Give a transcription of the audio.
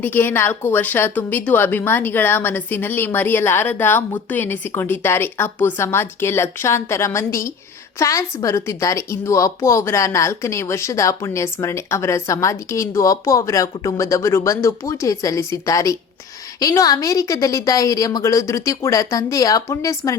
4 ವರ್ಷ ತುಂಬಿದ್ದು ಅಭಿಮಾನಿಗಳ ಮನಸ್ಸಿನಲ್ಲಿ ಮರೆಯಲಾರದ ಮುತ್ತು ಎನಿಸಿಕೊಂಡಿದ್ದಾರೆ. ಅಪ್ಪು ಸಮಾಧಿಗೆ ಲಕ್ಷಾಂತರ ಮಂದಿ ಫ್ಯಾನ್ಸ್ ಬರುತ್ತಿದ್ದಾರೆ. ಇಂದು ಅಪ್ಪು ಅವರ 4ನೇ ವರ್ಷದ ಪುಣ್ಯ ಸ್ಮರಣೆ. ಅವರ ಸಮಾಧಿಗೆ ಇಂದು ಅಪ್ಪು ಅವರ ಕುಟುಂಬದವರು ಬಂದು ಪೂಜೆ ಸಲ್ಲಿಸಿದ್ದಾರೆ. ಇನ್ನು ಅಮೆರಿಕದಲ್ಲಿದ್ದ ಹಿರಿಯ ಮಗಳು ಧೃತಿ ಕೂಡ ತಂದೆಯ ಪುಣ್ಯಸ್ಮರಣೆ.